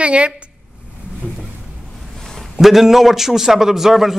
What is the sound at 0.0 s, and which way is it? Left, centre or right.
Speech, right.